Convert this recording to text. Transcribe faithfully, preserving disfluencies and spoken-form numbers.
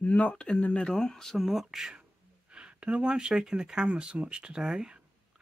Not in the middle so much. Don't know why I'm shaking the camera so much today.